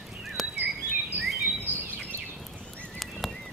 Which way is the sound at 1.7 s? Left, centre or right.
Right.